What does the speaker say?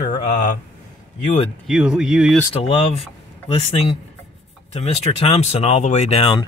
You used to love listening to Mr. Thompson all the way down.